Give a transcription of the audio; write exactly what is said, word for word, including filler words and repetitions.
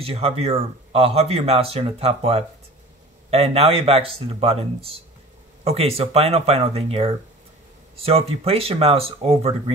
You hover your, uh, hover your mouse here in the top left, and now you have access to the buttons. Okay, so final, final thing here. So if you place your mouse over the green